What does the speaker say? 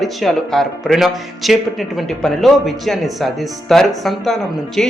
పరిచయాలు ఏర్పడిన చేపట్టినటువంటి పనిలో విజయాన్ని సాధిస్తారు. సంతానం నుంచి